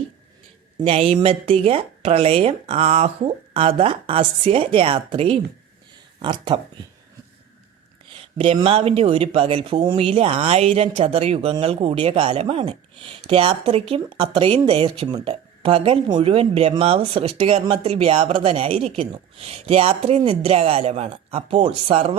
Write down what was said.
നൈമിത്തിക പ്രളയം ആഹു അത അസ്യ രാത്രി. അർത്ഥം: ബ്രഹ്മാവിന്റെ ഒരു പകൽ ഭൂമിയിലെ 1000 ചതുർയുഗങ്ങൾ കൂടിയ കാലമാണ്. രാത്രിക്കും അത്രയും ദൈർഘ്യമുണ്ട്. പകൽ മുഴുവൻ ബ്രഹ്മാവ് സൃഷ്ടികർമ്മത്തിൽ വ്യാപൃതനായിരിക്കുന്നു. രാത്രി നിദ്രാകാലമാണ്. അപ്പോൾ സർവ